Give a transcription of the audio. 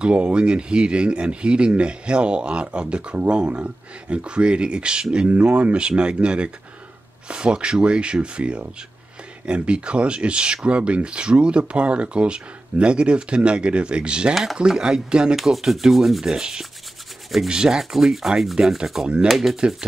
Glowing and heating and heating the hell out of the corona and creating enormous magnetic fluctuation fields. And because it's scrubbing through the particles negative to negative, exactly identical to doing this, exactly identical, negative to